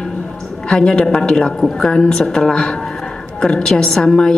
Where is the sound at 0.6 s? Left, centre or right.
Centre.